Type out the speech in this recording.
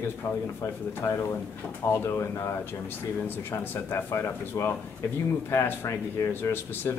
Is probably going to fight for the title, and Aldo and Jeremy Stephens, they're trying to set that fight up as well. If you move past Frankie here, is there a specific